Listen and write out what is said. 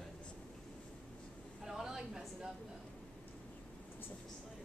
I don't wanna like mess it up though. Just like.